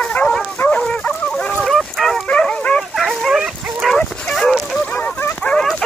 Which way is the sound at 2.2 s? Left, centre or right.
Centre.